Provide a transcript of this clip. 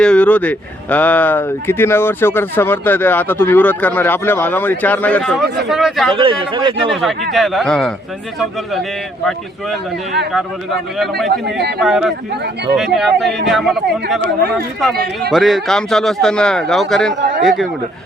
विरोध आहे, किती नगरसेवक समर्थ आहेत? आता तुम्ही विरोध करणार आहे. आपल्या भागामध्ये चार नगरसेवक. बाकीच्या याला संजय चौधरी झाले, बाकी सोहेल झाले, कारभारी झाले, याला माहिती नाही, ते बाहेर असतील. त्यांनी आता यांनी आम्हाला फोन केला म्हणून आम्ही चालू. बरे, काम चालू असताना गावकऱ्यां, एक एक मिनिट.